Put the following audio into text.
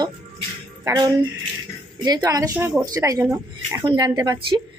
কারণ যেহেতু আমাদের সঙ্গে ঘটছে তাই জন্য এখন জানতে পারছি।